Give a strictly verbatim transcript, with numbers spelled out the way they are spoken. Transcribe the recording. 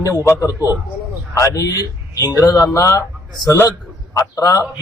उभा करतो आणि इंग्रजांना सलग अठरा.